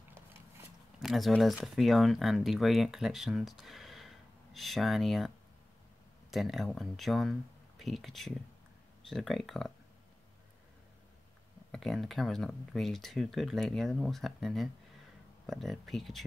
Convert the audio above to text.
As well as the Phione and the Radiant Collections, Shinier than Elton John Pikachu, which is a great card. Again, the camera's not really too good lately. I don't know what's happening here. But the Pikachu.